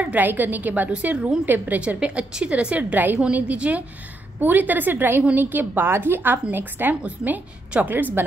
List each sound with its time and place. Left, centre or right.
0.0 s a woman's voice: right